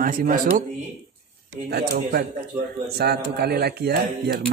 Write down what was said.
Masih masuk. Kita coba satu kali lagi ya, biar.